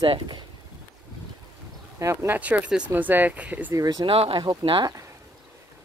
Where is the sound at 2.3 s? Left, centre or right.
Right.